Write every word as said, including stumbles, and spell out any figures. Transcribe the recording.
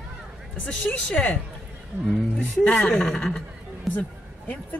It's a she shed. Mm. She shed. Of infant.